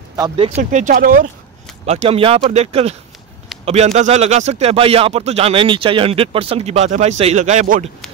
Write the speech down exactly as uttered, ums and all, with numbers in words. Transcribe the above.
आप देख सकते हैं चारों ओर। बाकी हम यहाँ पर देखकर अभी अंदाज़ा लगा सकते हैं भाई यहाँ पर तो जाना ही नहीं चाहिए, हंड्रेड परसेंट की बात है भाई, सही लगा है बोर्ड।